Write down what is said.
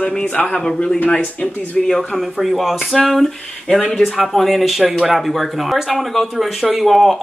That means I'll have a really nice empties video coming for you all soon. And let me just hop on in and show you what I'll be working on. First, I want to go through and show you all